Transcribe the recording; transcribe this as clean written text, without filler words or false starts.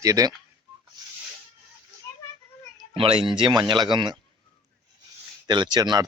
നമ്മളെ ഇഞ്ചിയും മഞ്ഞളൊക്കെ ഒന്ന് തെളിച്ചിടണം.